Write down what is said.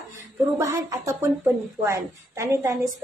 Perubahan ataupun penipuan. Tanda-tanda.